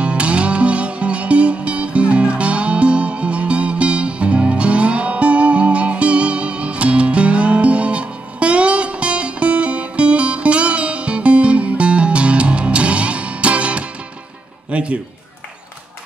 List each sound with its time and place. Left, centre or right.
0.0 s music: right